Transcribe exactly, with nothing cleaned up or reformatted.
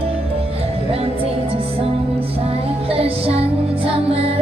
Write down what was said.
เริ่มที่จะสงสัยแต่ฉันทำอะไร